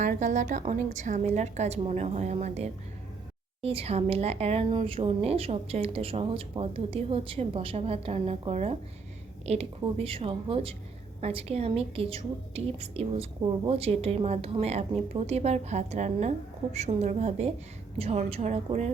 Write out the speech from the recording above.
মার গালাটা অনেক ঝামেলার কাজ মনে হয় আমাদের। এই ঝামেলা এড়ানোর জন্যে সবচাইতে সহজ পদ্ধতি হচ্ছে বসা ভাত রান্না করা। এটি খুবই সহজ। আজকে আমি কিছু টিপস ইউজ করব যেটির মাধ্যমে আপনি প্রতিবার ভাত রান্না খুব সুন্দরভাবে ঝরঝরা করে।